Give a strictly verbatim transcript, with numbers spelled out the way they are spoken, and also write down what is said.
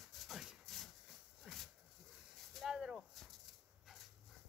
Ladro.